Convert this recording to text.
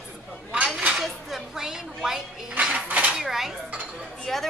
One is just the plain white Asian sticky rice. The other